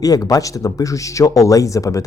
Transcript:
І, як бачите, нам пишуть, що олень запам'ятав.